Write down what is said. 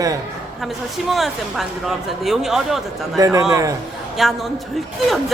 하면서 심은하 쌤 반 들어가면서 내용이 어려워졌잖아요. 네네네. 야, 넌 절대 연재.